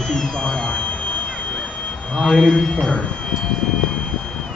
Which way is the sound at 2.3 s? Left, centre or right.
Centre.